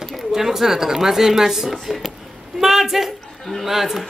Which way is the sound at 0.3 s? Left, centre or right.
Centre.